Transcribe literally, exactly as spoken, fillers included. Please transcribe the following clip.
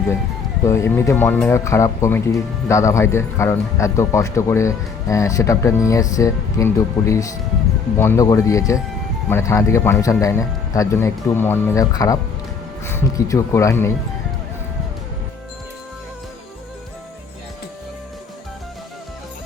তো এমনিতে মন মেজাজ খারাপ কমিটির দাদা ভাইদের, কারণ এত কষ্ট করে সেট আপটা নিয়ে এসছে, কিন্তু পুলিশ বন্ধ করে দিয়েছে, মানে থানা থেকে পারমিশন দেয় না, তার জন্য একটু মন মেজাজ খারাপ, কিছু করার নেই।